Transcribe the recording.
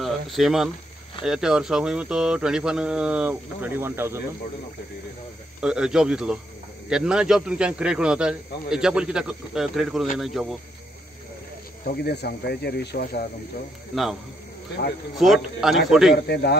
सेमान येत्या वर्सा खंय तो 21,000 जॉब दितलो. तेन्ना जॉब तुमच्यान क्रिएट करूं जाता, हेच्या पयलीं कित्याक क्रिएट करूंक जायना जॉब? तो कितें सांगता हेचेर विश्वास आहा तुमचो? ना, फोर्ट आनी फोर्टींग. ते 10.